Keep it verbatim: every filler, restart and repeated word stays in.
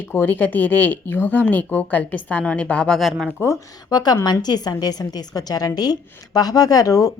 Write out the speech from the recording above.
కోరిక తీరే యోగం నీకు కల్పిస్తాను అని బాబాగారు మనకు ఒక మంచి సందేశం తీసుకొచ్చారండి. బాబాగారు.